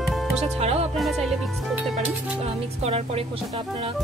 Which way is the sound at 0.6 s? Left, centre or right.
Right.